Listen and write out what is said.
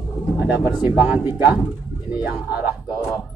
Ada persimpangan tiga, ini yang arah ke